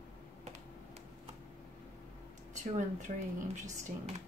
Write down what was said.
2 and 3, interesting.